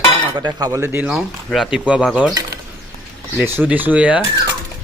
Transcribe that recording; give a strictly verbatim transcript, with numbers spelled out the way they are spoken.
আগতে খাবলৈ দি লওঁ ৰাতিপুৱা ভাগৰ। লেচু দিছোঁ এয়া।